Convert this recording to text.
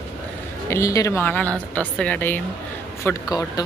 വലിയൊരു മാളാണ്. ഡ്രസ്സ് കടയും ഫുഡ് കോർട്ടും.